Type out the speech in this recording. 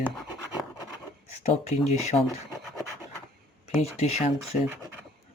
150, 5000.